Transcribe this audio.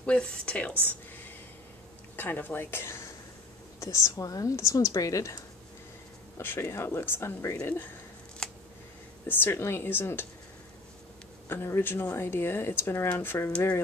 With tails. Kind of like this one. This one's braided. I'll show you how it looks unbraided. This certainly isn't an original idea. It's been around for a very